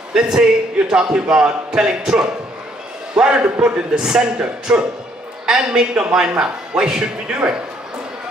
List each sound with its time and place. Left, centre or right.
0.1 s a man's voice: centre